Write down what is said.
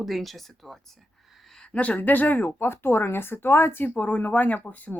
Буде інша ситуація. На жаль, дежавю, повторення ситуації, поруйнування по всьому.